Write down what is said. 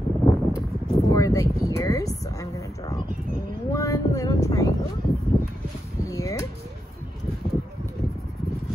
For the ears, so I'm gonna draw one little triangle ear.